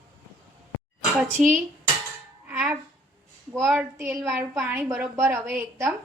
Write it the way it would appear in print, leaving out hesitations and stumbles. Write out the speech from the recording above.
પછી આ ગોળ તેલવાળું પાણી બરોબર હવે એકદમ.